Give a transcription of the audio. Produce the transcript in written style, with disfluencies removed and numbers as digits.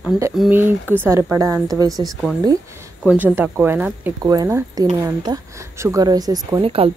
అంటే మీకు సరిపడా అంత వేసేసుకోండి, కొంచెం తక్కువైనా ఎక్కువైనా తినే అంత షుగర్ వేసేసుకొని.